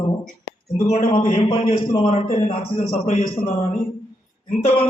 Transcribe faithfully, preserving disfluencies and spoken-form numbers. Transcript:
ఎందుకంటే మాకు ఏం పని చేస్తున్నాం అని అంటే నేను ఆక్సిజన్ సప్లై చేస్తున్నాను అని ఎంతమంది.